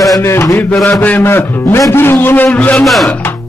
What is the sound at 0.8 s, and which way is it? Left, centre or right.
A man's voice, centre.